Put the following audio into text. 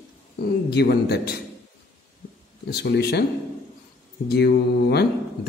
Given that. Solution given.